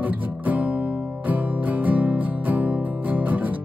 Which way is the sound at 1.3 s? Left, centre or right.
Right.